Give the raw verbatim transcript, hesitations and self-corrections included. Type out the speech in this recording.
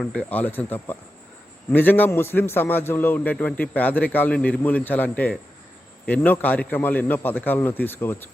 ఆలోచన తప్ప. నిజంగా ముస్లిం సమాజంలో ఉండేటువంటి పేదరికాలను నిర్మూలించాలంటే ఎన్నో కార్యక్రమాలు, ఎన్నో పథకాలను తీసుకోవచ్చు.